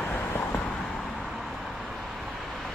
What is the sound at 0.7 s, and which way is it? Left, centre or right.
Vehicle, centre.